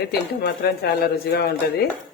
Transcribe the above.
తింటే మాత్రం చాలా రుచిగా ఉంటుంది.